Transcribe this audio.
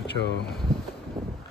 就。